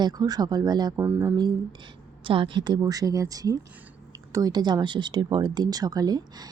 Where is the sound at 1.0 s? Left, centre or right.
Right.